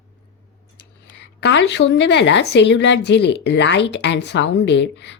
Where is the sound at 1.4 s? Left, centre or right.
Left.